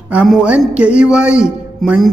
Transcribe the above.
MONKEY, monkey.